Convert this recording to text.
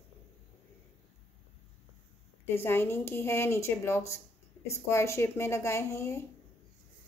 Designing की है, नीचे blocks square shape में लगाए हैं ये।